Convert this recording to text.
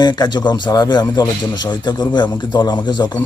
কার্যক্রম চালাবে, আমি দলের জন্য সহায়তা করবো। এমনকি দল আমাকে যখন